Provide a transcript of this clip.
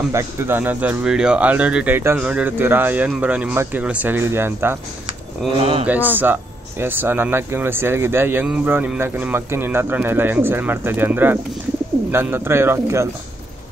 Back to the another video. Already title ನೋಡಿರ್ತೀರಾ, ಏನು bro ನಿಮ್ಮ ಅಕ್ಕಿಗಳು ಸೇಲ್ಗಿದೆಯಾ ಅಂತ. ಹ್ಞೂ ಗೈಸ್, ಎಸ್, ನನ್ನ ಅಕ್ಕಿಗಳು ಸೇಲ್ಗಿದೆ. ಹೆಂಗ್ ಬ್ರೋ ನಿಮ್ಮ ಅಕ್ಕಿ ನಿನ್ನ ಹತ್ರನೇ ಇಲ್ಲ, ಹೆಂಗೆ ಸೇಲ್ ಮಾಡ್ತಾಯಿದ್ಯಾ ಅಂದರೆ, ನನ್ನ ಹತ್ರ ಇರೋ ಅಕ್ಕಿ ಅಲ್ಲ.